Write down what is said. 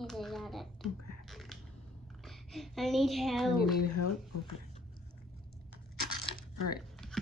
I got it. Okay. I need help. You need help? Okay. All right.